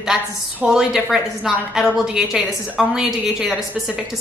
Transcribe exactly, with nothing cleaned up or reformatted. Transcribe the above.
That's totally different. This is not an edible D H A. This is only a D H A that is specific to